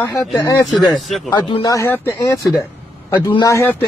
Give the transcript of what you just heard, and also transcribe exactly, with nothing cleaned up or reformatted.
I have to answer that. I do not have to answer that. I do not have to.